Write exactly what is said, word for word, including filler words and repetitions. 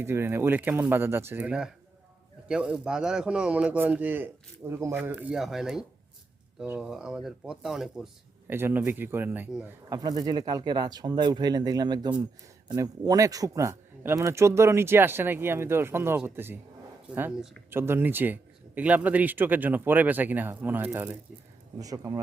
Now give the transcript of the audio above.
বিক্রি করেন নাই। ওইগুলো কেমন বাজার যাচ্ছে যেগুলো? এটা কেউ বাজার এখনো মনে করেন যে ওরকম ভাবে ইয়া হয় নাই, তো আমাদের পত্তা অনেক পড়ছে, এই জন্য বিক্রি করেন নাই। না। আপনাদের জেলে কালকে রাত সন্ধ্যায় উঠাইলেন, দেখলাম একদম মানে অনেক শুকনা, এগুলো মানে চোদ্দোরও নিচে আসছে নাকি, আমি তো সন্দেহ করতেছি। হ্যাঁ, নিচে। চোদ্দোর নিচে। এগুলো আপনাদের স্টকের জন্য পরে বেচা কিনা হয় মনে হয় তাহলে। দর্শক আমরা।